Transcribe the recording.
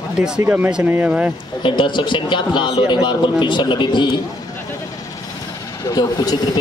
DC का match नहीं है भाई। इंटरसेप्शन क्या फिलहाल और एक बार गोल पोजीशन अभी भी जो कुछ।